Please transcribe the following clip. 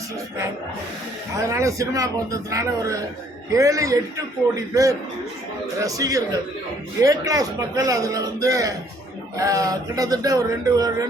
அதனால் சினிமாவுக்கு வந்ததுனால ஒரு 7-8 கோடி பேர் ரசிகர்கள், ஏ கிளாஸ் மக்கள் அதில் வந்து கிட்டத்தட்ட ஒரு 2.